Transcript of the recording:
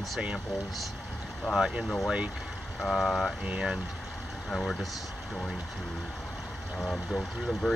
Samples in the lake, and we're just going to go through them very